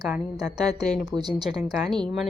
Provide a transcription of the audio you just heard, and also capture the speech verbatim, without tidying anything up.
కానీ, దత్తాత్రేయుని పూజించడం కానీ మనం.